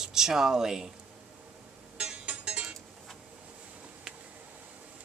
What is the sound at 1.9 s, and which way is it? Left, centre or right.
Music, right.